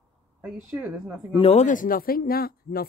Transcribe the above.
Are you sure there's nothing on the No, there's neck? nothing. No, nothing.